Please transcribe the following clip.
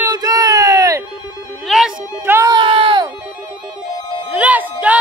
Let's go! Let's go!